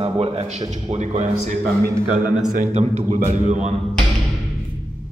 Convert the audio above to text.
Ez se csukódik olyan szépen, mint kellene, szerintem túl belül van.